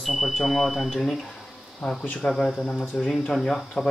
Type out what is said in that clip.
སྲུང་འཁོར་15་པ་དང་འབྲེལ་ནས་ཀུ་ཤུ་ཁ་པར་ད་ནང་ང་ཚོ་རིང་ཊོན་ཡོད། ཁ་པར།